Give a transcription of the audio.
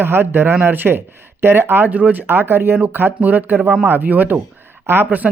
હાથ ધરાનાર છે, ત્યારે આજ રોજ આ કાર્યનું ખાતમુહૂર્ત કરવામાં આવ્યું હતું. આ પ્રસંગે.